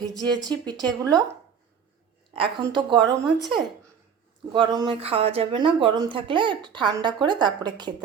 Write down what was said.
ভিজিয়েছি পিঠেগুলো। এখন তো গরম আছে, গরমে খাওয়া যাবে না, গরম থাকলে ঠান্ডা করে তারপরে খেতে।